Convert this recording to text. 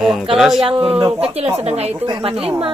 Kalau yang kecil yang sedang kayak itu 45.